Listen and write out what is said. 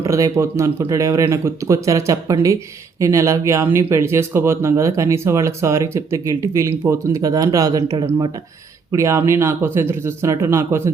అయిపోతుంది అనుకుంటాడు. ఎవరైనా గుర్తుకొచ్చారా చెప్పండి, నేను ఎలా యామిని పెళ్లి చేసుకోబోతున్నాను కదా, కనీసం వాళ్ళకి సారీ చెప్తే గిల్టీ ఫీలింగ్ పోతుంది కదా అని రాజు అంటాడు అనమాట. ఇప్పుడు యామిని నా కోసం ఎదురు చూస్తున్నట్టు నా కోసం.